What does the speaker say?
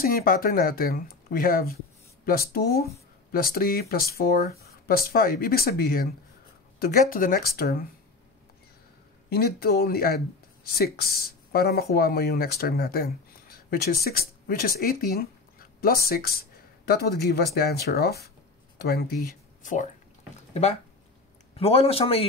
Yung pattern natin, we have plus 2, plus 3, plus 4, plus 5. Ibig sabihin, to get to the next term, you need to only add 6 para makuha mo yung next term natin, which is 6, which is 18 plus 6, that would give us the answer of 24. Diba? Mukha lang siyang may